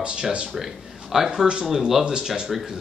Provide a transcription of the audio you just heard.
Chest rig. I personally love this chest rig because